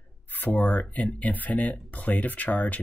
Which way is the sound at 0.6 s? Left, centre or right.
Left.